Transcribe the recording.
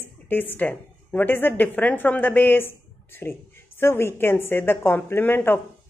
It is 10. What is the difference from the base? 3. So we can say the complement of